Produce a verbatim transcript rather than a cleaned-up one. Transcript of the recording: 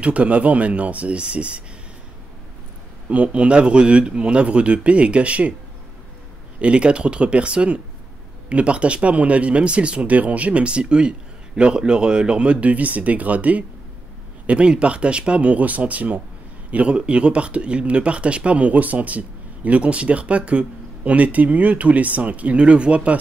Tout comme avant maintenant. C'est, c'est- c'est- Mon, mon havre de, mon havre de paix est gâché. Et les quatre autres personnes ne partagent pas mon avis, même s'ils sont dérangés, même si eux, leur, leur, euh, leur mode de vie s'est dégradé, eh bien ils ne partagent pas mon ressentiment. Ils, re- ils, repartent, ils ne partagent pas mon ressenti. Ils ne considèrent pas que on était mieux tous les cinq. Ils ne le voient pas.